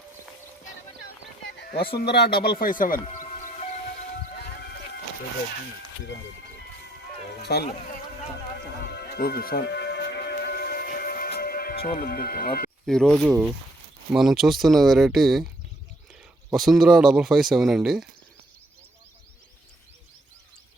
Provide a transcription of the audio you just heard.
Vasundhara 557. చాలు, okay, చాలు చాలు. ఈరోజు మనం చూస్తున్న వెరైటీ వసుంధర 557 అండి.